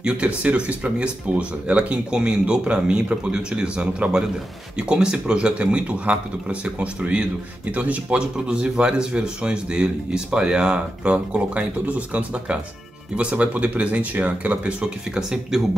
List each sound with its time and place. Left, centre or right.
0.0 s speech: right